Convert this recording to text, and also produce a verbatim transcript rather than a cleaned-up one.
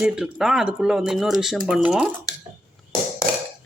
இருக்கட்டும். அதுக்குள்ளே வந்து இன்னொரு விஷயம் பண்ணுவோம்.